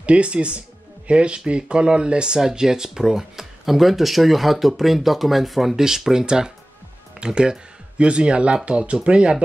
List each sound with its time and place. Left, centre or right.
0.0 s speech: right